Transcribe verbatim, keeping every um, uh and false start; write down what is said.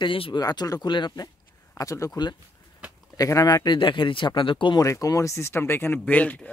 জিনিস, আঁচলটা খুলেন আপনি, আঁচলটা খুলেন। এখানে আমি একটা দেখাই দিচ্ছি আপনাদের কোমরে, কোমরের সিস্টেমটা এখানে বেল্ট।